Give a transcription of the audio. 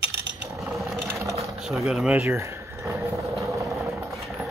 So I got to measure.